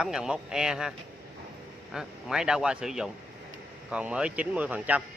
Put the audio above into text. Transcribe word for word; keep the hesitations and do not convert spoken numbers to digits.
Tám nghìn mốt E ha. Đó, máy đã qua sử dụng, còn mới chín mươi phần trăm.